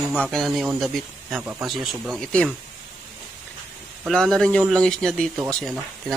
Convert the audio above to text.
Makina ni Honda Beat. Yan, papansin nyo sobrang itim. Wala na rin yung langis niya dito kasi ano,